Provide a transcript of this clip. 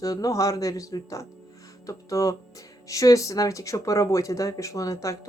Все одно гарний результат. Тобто щось, навіть якщо по роботі, да, пішло не так, то